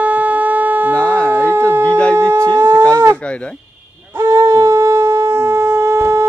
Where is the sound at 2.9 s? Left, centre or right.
Right.